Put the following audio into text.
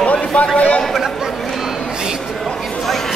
On your back, Ryan. Open up them knees. Not your tight.